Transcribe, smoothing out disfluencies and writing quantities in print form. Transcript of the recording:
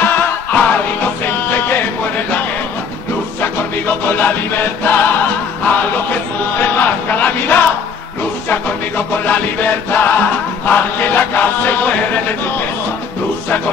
Al inocente que muere en la guerra, lucha conmigo por la libertad. A los que sufren más calamidad, lucha conmigo por la libertad. Al que en la cárcel muere de tristeza, lucha conmigo.